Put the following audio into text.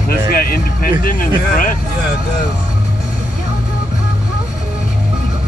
This guy independent in the front? Yeah, it does.